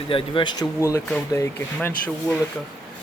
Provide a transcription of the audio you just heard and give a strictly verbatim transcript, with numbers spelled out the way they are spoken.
Сидять вище в вуликах, в деяких менше в вуликах.